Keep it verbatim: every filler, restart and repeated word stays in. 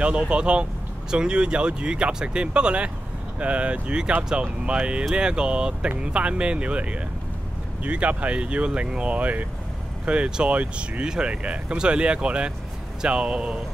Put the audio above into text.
有老火湯，仲要有乳鴿食添。不過呢，誒、乳鴿就唔係呢一個定番 menu 嚟嘅，乳鴿係要另外佢哋再煮出嚟嘅。咁所以呢一個呢，就。